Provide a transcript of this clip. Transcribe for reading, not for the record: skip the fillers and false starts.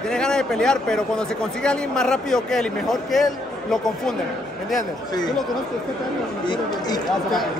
Tiene ganas de pelear, pero cuando se consigue alguien más rápido que él y mejor que él, lo confunden, ¿me entiendes? Sí. Yo lo conozco, usted.